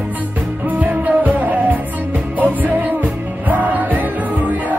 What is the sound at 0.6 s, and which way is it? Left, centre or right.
Music, right.